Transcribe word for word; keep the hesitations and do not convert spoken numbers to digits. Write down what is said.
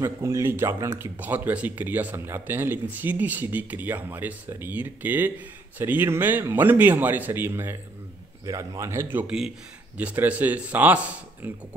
में कुंडली जागरण की बहुत वैसी क्रिया समझाते हैं, लेकिन सीधी सीधी क्रिया हमारे शरीर के शरीर में, मन भी हमारे शरीर में विराजमान है, जो कि जिस तरह से सांस।